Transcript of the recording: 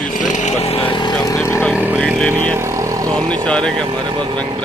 चीज़ से बचना है, क्योंकि हमने भी कल को ब्रीड लेनी है तो हम नहीं चाह रहे कि हमारे पास रंग।